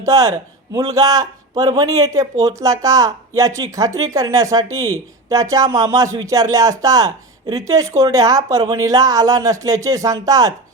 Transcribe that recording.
तर मुलगा परभणी येथे पोहोचला का याची खात्री करण्यासाठी त्याच्या मामास विचारले असता रितेश कोरडे हा परभणीला आला नसल्याचे सांगतात.